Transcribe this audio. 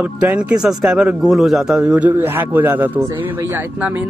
10K subscriber गोल हो जाता, जो हैक हो जाता तो। सही में भैया इतना मेहनत।